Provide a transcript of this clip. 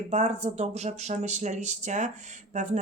Bardzo dobrze przemyśleliście pewne